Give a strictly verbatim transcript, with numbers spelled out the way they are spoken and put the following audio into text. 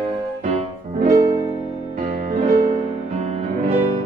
(no speech)